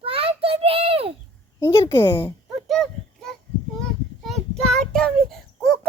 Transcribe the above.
எங்கே இருக்கு?